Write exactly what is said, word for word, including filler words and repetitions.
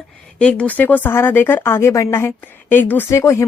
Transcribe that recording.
एक दूसरे को सहारा देकर आगे बढ़ना है, एक दूसरे को हिम्मत।